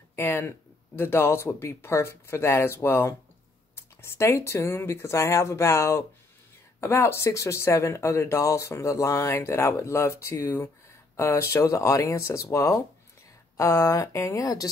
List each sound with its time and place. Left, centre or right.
0.1 s speech: left